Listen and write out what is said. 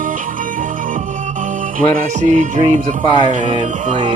When I see dreams of fire and flame.